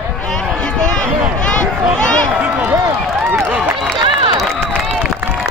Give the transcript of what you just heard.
Keep on. Keep on.